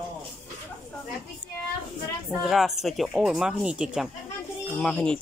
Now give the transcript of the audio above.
Здравствуйте. Ой, магнитики. Магнитики.